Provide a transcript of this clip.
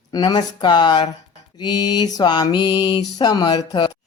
नमस्कार. Shri Swami Samarth.